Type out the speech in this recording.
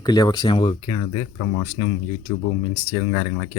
ഇല്ല, പക്ഷേ ഞാൻ വർക്ക് ചെയ്യണത് പ്രൊമോഷനും യൂട്യൂബും ഇൻസ്റ്റയും കാര്യങ്ങളൊക്കെ.